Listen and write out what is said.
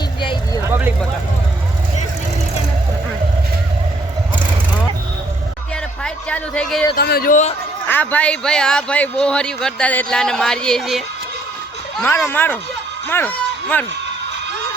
Public બતા. અત્યારે fight ચાલુ થઈ ગઈ છે, તમે જુઓ. આ ભાઈ બહુ હર્યું કરતા હતા એટલે આને મારીએ છીએ. મારો, મારો, મારો, મારો.